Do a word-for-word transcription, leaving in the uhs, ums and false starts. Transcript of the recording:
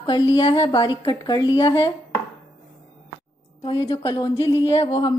कर लिया है, बारीक कट कर लिया है। तो ये जो कलौंजी ली है वो हम।